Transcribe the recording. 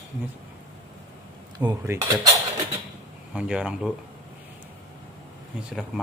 Ini rigat. Mau jarang dulu. Ini sudah.